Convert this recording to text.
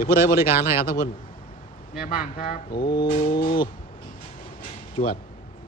ผู้ใดบริการให้ครับท่านคุณ แม่บ้านครับ โอ้ จวด